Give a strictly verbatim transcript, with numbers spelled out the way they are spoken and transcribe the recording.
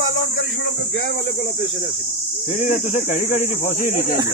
ऐलान करी छोड़ो कि ब्याह वाले को पैसे नहीं। फिर तुसें घड़ी घड़ी दी फांसी नहीं चाहिए।